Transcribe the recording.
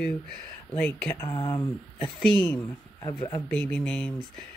Like a theme of baby names.